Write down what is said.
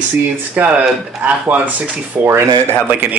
It's got an Athlon 64 in it. It had like an